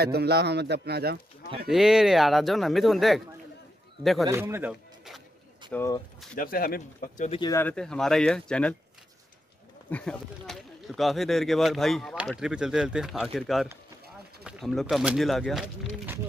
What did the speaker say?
तुम लाओ, हम अपना जाओ। ये रे यार, जाओ ना मिथुन, देख देखो जी घूमने जाओ। तो जब से हमें बकचोदी किए जा रहे थे हमारा ये चैनल। तो काफ़ी देर के बाद भाई पटरी पे चलते चलते आखिरकार हम लोग का मंजिल आ गया।